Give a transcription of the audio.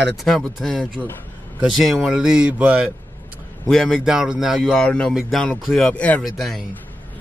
Had a temper tantrum because she ain't want to leave, but we at McDonald's now. You already know McDonald's clear up everything.